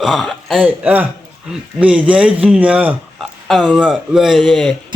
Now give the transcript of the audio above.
Bidetina.